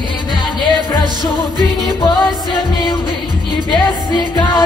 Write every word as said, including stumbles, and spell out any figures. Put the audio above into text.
Тебя не прошу, ты не бойся, милый, небесный.